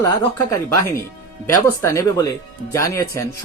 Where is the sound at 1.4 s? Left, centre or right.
Centre.